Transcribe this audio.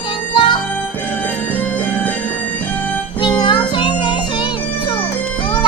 天走，宁王心心心处。